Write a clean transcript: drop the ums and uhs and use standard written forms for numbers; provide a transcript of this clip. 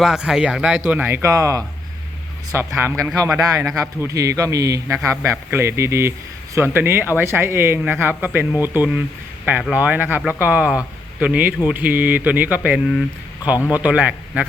ว่าใครอยากได้ตัวไหนก็ สอบถามกันเข้ามาได้นะครับ 2T ก็มีนะครับแบบเกรดดีๆ ส่วนตัวนี้เอาไว้ใช้เองนะครับ ก็เป็นมูตุน 800 นะครับ แล้วก็ตัวนี้ 2T ตัวนี้ก็เป็นของ m o t o l a c นะ